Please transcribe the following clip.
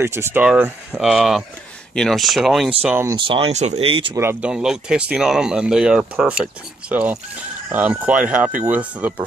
To start, you know, showing some signs of age, but I've done load testing on them and they are perfect. So I'm quite happy with the